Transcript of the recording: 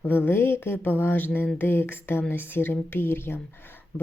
Великий поважний індик з темно-сірим пір'ям.